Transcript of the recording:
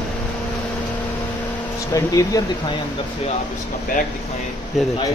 इसका इंटीरियर दिखाएं अंदर से आप, इसका बैक दिखाएं। ये देखिए।